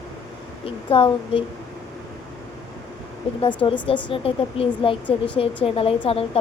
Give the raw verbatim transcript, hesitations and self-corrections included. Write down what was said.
ఇంకా ఉంది. మీకు నా స్టోరీస్ నచ్చినట్టయితే ప్లీజ్ లైక్ చేయండి, షేర్ చేయండి, అలాగే ఛానల్.